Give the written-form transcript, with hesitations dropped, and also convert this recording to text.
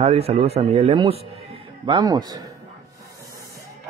Adri, saludos a Miguel Lemus. Vamos.